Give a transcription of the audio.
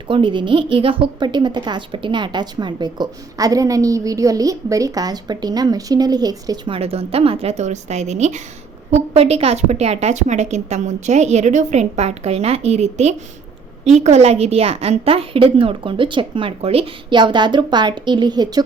ಇಟ್ಕೊಂಡಿದ್ದೀನಿ. ಈಗ ಹುಕ್ ಪಟ್ಟಿ ಮತ್ತು ಕಾಜ್ ಪಟ್ಟಿನ ಅಟ್ಯಾಚ್ ಮಾಡಬೇಕು. ಆದರೆ ನಾನು ಈ ವಿಡಿಯೋಲಿ ಬರೀ ಕಾಜ್ ಪಟ್ಟಿನ ಮಷೀನಲ್ಲಿ ಹೇಗೆ ಸ್ಟಿಚ್ ಮಾಡೋದು ಅಂತ ಮಾತ್ರ ತೋರಿಸ್ತಾ ಇದ್ದೀನಿ. ಹುಕ್ ಪಟ್ಟಿ, ಕಾಜ್ ಪಟ್ಟಿ ಅಟ್ಯಾಚ್ ಮಾಡೋಕ್ಕಿಂತ ಮುಂಚೆ ಎರಡು ಫ್ರಂಟ್ ಪಾರ್ಟ್ಗಳನ್ನ ಈ ರೀತಿ ಈಕ್ವಲ್ ಆಗಿದೆಯಾ ಅಂತ ಹಿಡಿದು ನೋಡಿಕೊಂಡು ಚೆಕ್ ಮಾಡ್ಕೊಳ್ಳಿ. ಯಾವುದಾದ್ರೂ ಪಾರ್ಟ್ ಇಲ್ಲಿ ಹೆಚ್ಚು.